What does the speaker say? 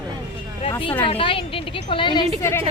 ప్రతి చోట ఇంటింటికి కుళాయిలు.